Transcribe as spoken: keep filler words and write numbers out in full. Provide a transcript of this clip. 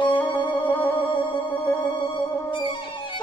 (no speech)